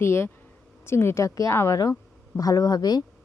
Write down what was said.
দিয়ে চিংড়িটাকে আবারও ভালোভাবে।